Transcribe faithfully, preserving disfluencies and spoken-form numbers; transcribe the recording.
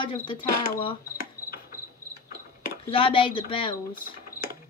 Of the tower. Because I made the bells.